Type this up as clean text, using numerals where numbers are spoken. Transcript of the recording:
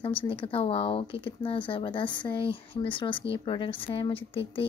एकदम से निकला था वाओ कि कितना ज़बरदस्त है मिस रोज़ की ये प्रोडक्ट्स हैं। मुझे देखते ही।